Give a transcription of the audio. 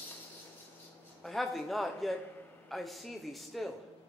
I have thee not, yet I see thee still.